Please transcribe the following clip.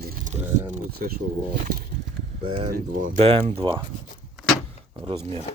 Оце що? БН2. БН2. Розмір.